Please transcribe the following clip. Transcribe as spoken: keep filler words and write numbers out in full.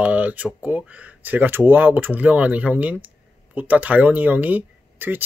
나와줬고, 제가 좋아하고 존경하는 형인 보따 다현이 형이 트위치.